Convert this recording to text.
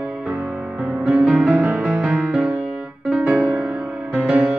(no speech)